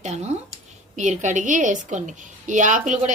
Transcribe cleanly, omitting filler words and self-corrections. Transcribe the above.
మీరు కడిగి వేసుకోండి. ఈ ఆకులు కూడా.